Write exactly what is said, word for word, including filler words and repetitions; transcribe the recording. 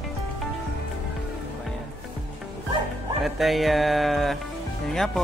Ayan. At ay, uh, yun nga po.